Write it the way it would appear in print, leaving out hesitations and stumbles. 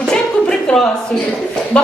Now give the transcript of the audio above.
Спочатку прикрасою.